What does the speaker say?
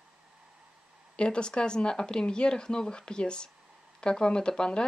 Это сказано о премьерах новых пьес. Как вам это понравилось?